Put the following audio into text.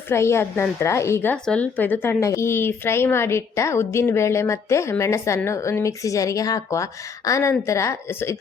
Fry ಆದ ನಂತರ ಈಗ ಸ್ವಲ್ಪ ಇದು ತಣ್ಣಗೆ ಈ ಫ್ರೈ ಮಾಡಿಟ್ಟ ಉದ್ದಿನ ಬೇಳೆ ಮತ್ತು ಮೆಣಸನ್ನು ಒಂದು ಮಿಕ್ಸಿ ಜಾರಿಗೆ ಹಾಕುವ. ಆನಂತರ.